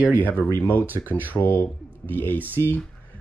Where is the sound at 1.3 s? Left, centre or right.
Left.